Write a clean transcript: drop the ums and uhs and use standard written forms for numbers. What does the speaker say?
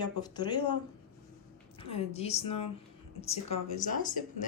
Я повторила, дійсно цікавий засіб.